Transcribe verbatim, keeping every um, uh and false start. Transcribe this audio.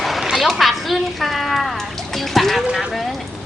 อายกขาขึ้นค่ะ ที่อุตส่าห์อาบน้ำแล้วเนี่ย